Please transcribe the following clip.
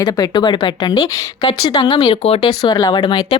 పెట్టుబడి పెట్టండి. ఖచ్చితంగా మీరు కోటేశ్వరులు అవ్వడం అయితే.